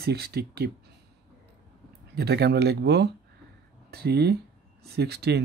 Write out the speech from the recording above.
60 cube, যেটাকে আমরা লিখব 360।